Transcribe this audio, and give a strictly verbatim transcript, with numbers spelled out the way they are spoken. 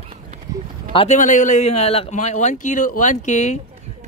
Ate, malayo-layo yung alak. Mga one kilo, one K.